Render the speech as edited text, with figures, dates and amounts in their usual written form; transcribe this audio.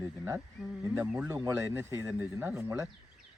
சொன்னால் இந்த முள் உங்களை என்ன செய்யுதுன்னு சொன்னால் உங்களை.